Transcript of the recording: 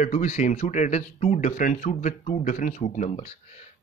To be same suit, it is two different suit with two different suit numbers.